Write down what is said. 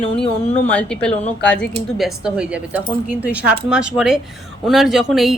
উনি অন্য মাল্টিপল অন্য কাজে কিন্তু ব্যস্ত হয়ে যাবে। তখন কিন্তু এই 7 মাস পরে ওনার যখন এই